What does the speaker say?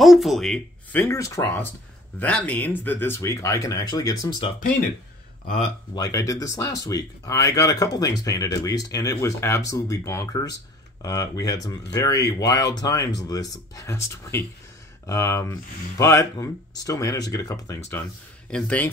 Hopefully, fingers crossed, that means that this week I can actually get some stuff painted. Like I did this last week. I got a couple things painted at least, and it was absolutely bonkers. We had some very wild times this past week. But still managed to get a couple things done. And